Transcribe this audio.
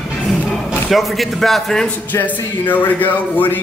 Don't forget the bathrooms. Jesse, you know where to go. Woody,